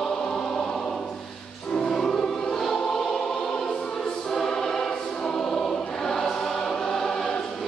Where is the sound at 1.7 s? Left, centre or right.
Centre.